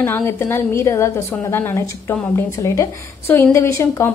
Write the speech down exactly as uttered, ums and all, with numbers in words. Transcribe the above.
நாங்கள் இத்தனை நாள் மீரா தான் சொன்னதா நினச்சிக்கிட்டோம் அப்படின்னு சொல்லிட்டு. ஸோ இந்த விஷயம்.